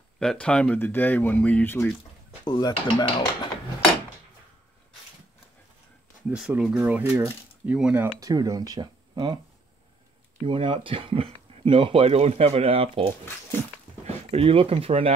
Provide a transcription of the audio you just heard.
That time of the day when we usually let them out. This little girl here, you want out too, don't you? Huh? You want out too? No, I don't have an apple. Are you looking for an